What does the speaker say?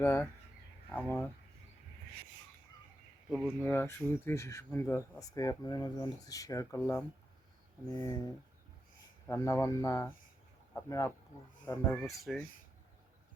আমার তো বন্ধুরা, শুরু থেকে শেষ পর্যন্ত আজকে আপনাদের মাঝে অনেক কিছু শেয়ার করলাম, মানে রান্না বান্না আপনার আপু রান্না করছে।